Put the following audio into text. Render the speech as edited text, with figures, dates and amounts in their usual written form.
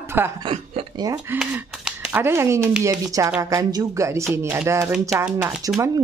Ya. Ada yang ingin dia bicarakan juga di sini, ada rencana, cuman